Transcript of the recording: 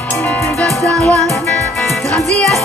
Wygadała. Grandi.